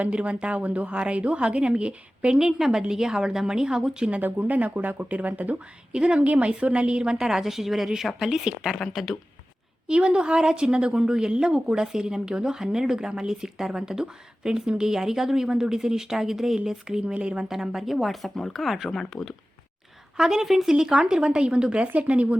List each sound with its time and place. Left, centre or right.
0.0 s a woman's voice: right
2.3 s speech: centre
4.4 s speech: right
5.9 s a woman's voice: right
7.2 s speech: centre
8.5 s a woman's voice: right
8.9 s speech: centre
9.8 s speech: right; by 16.6 s centre
16.8 s a woman's voice: right
17.5 s a woman's voice: centre
20.1 s speech: centre
21.9 s speech: right